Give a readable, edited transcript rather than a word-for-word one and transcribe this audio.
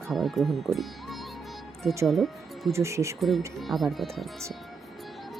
খাবার গ্রহণ করি। তো চলো, পুজো শেষ করে উঠে আবার কথা হচ্ছে।